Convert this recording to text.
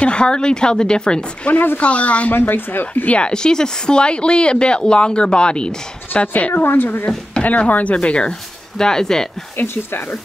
Can hardly tell the difference. One has a collar on, one breaks out. Yeah, she's a slightly a bit longer bodied. That's it. And her horns are bigger. And her horns are bigger. That is it. And she's fatter.